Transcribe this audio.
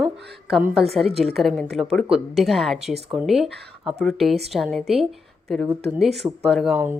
Compulsory జీలకర్ర మెంతుల పొడి కొద్దిగా యాడ్ చేసుకోండి, అప్పుడు టేస్ట్ అనేది పెరుగుతుంది, సూపర్గా ఉంటుంది.